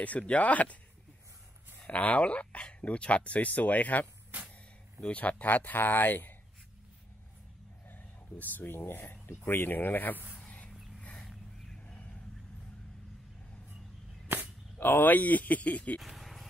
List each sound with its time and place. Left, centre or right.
0.3 s speech: left
1.9 s speech: left
5.1 s speech: left
7.9 s speech: left
10.4 s a sound: left
11.8 s a sound: left
14.3 s cap gun: right
14.8 s speech: left
16.0 s a sound: centre